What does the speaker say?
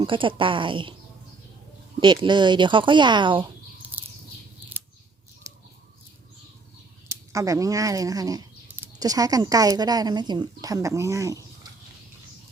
มันก็จะตาย เด็ดเลย เดี๋ยวเขาก็ยาว เอาแบบง่ายๆเลยนะคะ เนี่ย จะใช้กรรไกรก็ได้นะแม่ติ๋มทำแบบง่ายๆ